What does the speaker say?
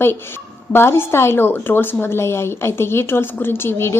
భారీ స్థాయిలో ట్రోల్స్ మొదలయ్యాయి. అయితే ఈ ట్రోల్స్ గురించి వీడియో.